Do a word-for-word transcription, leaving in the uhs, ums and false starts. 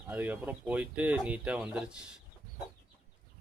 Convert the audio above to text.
அதுக்கப்புறம் போயிட்டு நீட்டாக வந்துருச்சு.